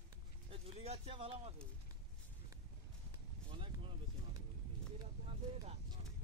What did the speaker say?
এই ঝুলি গাছে ভালো মাছ হবে, অনেক বড় বেশি মাছ হবে।